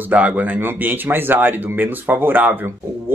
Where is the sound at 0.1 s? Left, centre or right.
Right.